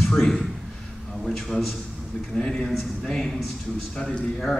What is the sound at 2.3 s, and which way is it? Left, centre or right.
A man's voice, centre.